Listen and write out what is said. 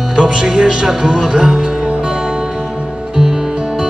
Kto przyjeżdża tu od lat?